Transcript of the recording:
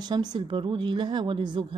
شمس البارودي لها ولزوجها.